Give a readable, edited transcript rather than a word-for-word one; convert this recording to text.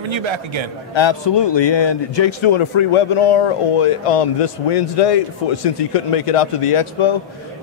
You back again. Absolutely, and Jake's doing a free webinar this Wednesday since he couldn't make it out to the expo.